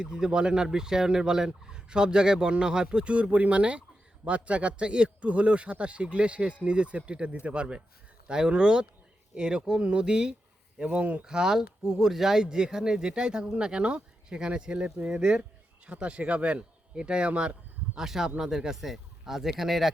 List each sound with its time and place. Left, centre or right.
0.0 s a man's voice: centre
11.3 s a man's voice: centre
17.9 s speech: centre